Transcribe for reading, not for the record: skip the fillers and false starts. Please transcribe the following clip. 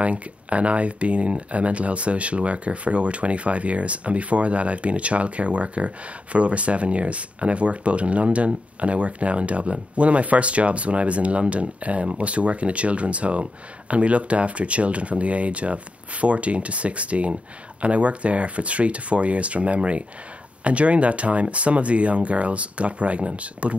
And I've been a mental health social worker for over 25 years, and before that I've been a childcare worker for over 7 years, and I've worked both in London and I work now in Dublin. One of my first jobs when I was in London was to work in a children's home, and we looked after children from the age of 14 to 16, and I worked there for 3 to 4 years from memory. And during that time, some of the young girls got pregnant, but